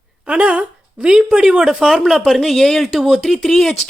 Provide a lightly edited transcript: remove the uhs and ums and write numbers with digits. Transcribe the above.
ஆனால் வீழ்படிவோட ஃபார்முலா பாருங்கள், Al2O3 3H.